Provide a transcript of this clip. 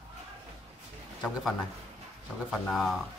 Trong cái phần này, trong cái phần.